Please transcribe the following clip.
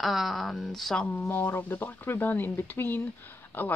and some more of the black ribbon in between,